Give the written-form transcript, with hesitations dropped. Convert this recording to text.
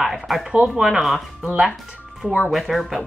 I pulled one off, left 4 with her, but